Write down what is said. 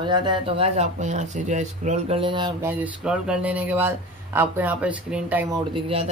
हो जाता है। तो गाइस आपको यहाँ से जो है स्क्रॉल कर लेना है और गाइस स्क्रॉल कर लेने के बाद आपको यहाँ पर screen time out दिख जाता है।